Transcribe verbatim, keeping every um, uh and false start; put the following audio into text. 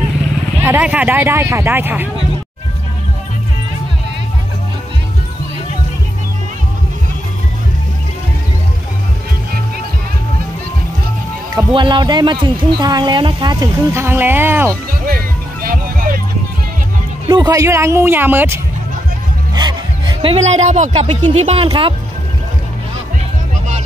อ่ะได้ค่ะได้ได้ค่ะได้ค่ะ ขบวนเราได้มาถึงครึ่งทางแล้วนะคะถึงครึ่งทางแล้ว ลูกคอยอยู่หลังมูยาเมิด ไม่เป็นไรดาวบอกกลับไปกินที่บ้านครับ